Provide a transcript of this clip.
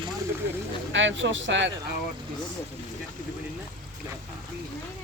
I am so sad about this.